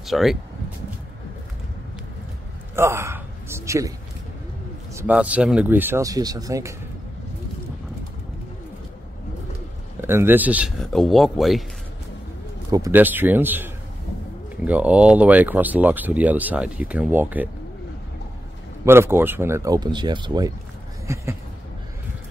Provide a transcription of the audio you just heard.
Sorry. Ah, it's chilly. It's about 7 degrees Celsius, I think. And this is a walkway for pedestrians. You can go all the way across the locks to the other side. You can walk it. But of course, when it opens, you have to wait.